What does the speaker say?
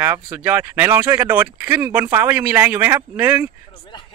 ครับ สุดยอด ไหนลองช่วยกระโดดขึ้นบนฟ้าว่ายังมีแรงอยู่ไหมครับหนึ่ง